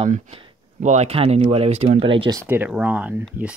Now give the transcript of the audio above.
Well, I kind of knew what I was doing, but I just did it wrong.